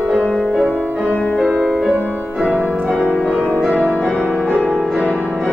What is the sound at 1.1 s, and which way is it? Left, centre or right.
Music, left.